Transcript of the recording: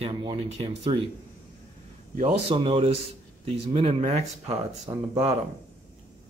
Cam 1 and cam 3. You also notice these min and max pots on the bottom.